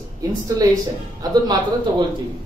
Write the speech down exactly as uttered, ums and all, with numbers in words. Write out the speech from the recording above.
Installation ಅದನ್ನ ಮಾತ್ರ ತಗೊಳ್ತೀವಿ.